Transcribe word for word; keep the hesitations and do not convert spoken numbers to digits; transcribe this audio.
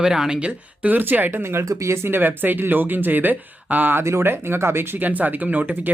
ാണെങ്കിൽ തീർച്ചയായിട്ടും നിങ്ങൾക്ക് P S സിന്റെ വെബ്സൈറ്റിൽ ലോഗിൻ ചെയ്ത് ആ, അതിലൂടെ നിങ്ങൾക്ക് അപേക്ഷിക്കാൻ സാധിക്കും. നോട്ടിഫിക്കേഷൻ.